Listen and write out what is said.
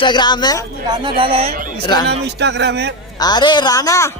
Instagram है। राणा डाला है, इसका नाम इंस्टाग्राम है। अरे राणा।